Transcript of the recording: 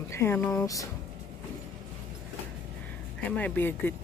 Panels. That might be a good